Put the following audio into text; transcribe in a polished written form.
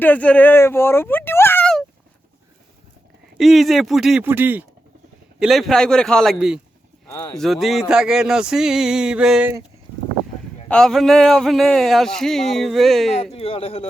উঠেছে রে বড় পুঁটি, ওয়াও! এই যে পুঁটি পুঁটি, এলাই ফ্রাই করে খাওয়া লাগবি। যদি থাকে নসিবে আপনে আপনে আসিবে।